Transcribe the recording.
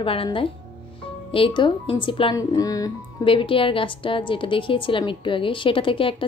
বারান্দায়। এই তো ইঞ্চি প্লান্ট বেবিটিয়ার গাছটা যেটা দেখিয়েছিলাম একটু আগে, সেটা থেকে একটা